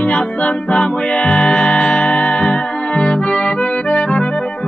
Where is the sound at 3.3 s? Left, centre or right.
Left.